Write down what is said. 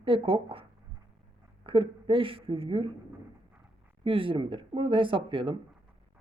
Ekok 45,120'dir. Bunu da hesaplayalım.